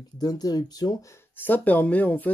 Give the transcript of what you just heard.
D'interruption. Ça permet en fait.